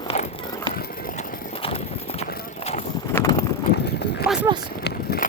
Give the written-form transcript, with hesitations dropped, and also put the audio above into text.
Bas bas.